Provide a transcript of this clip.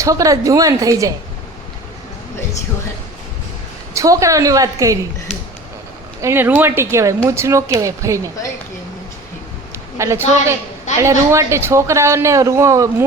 છોકરા જુવાન થઈ જાય. છોકરાઓની વાત કરી, એને રૂવાટી કહેવાય, મૂછ નો કહેવાય ફઈને. એટલે રૂવાટી છોકરાઓને.